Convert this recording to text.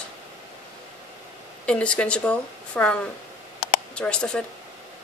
Indistinguishable from the rest of it.